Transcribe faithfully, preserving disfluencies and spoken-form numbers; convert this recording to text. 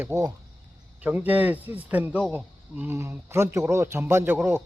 되고 경제 시스템도 음, 그런 쪽으로 전반적으로.